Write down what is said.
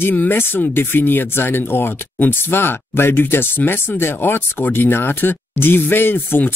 Die Messung definiert seinen Ort, und zwar, weil durch das Messen der Ortskoordinate die Wellenfunktion